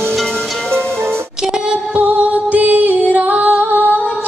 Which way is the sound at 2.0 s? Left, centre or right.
Right.